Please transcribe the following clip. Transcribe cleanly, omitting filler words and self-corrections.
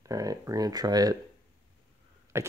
All right, we're gonna try it. I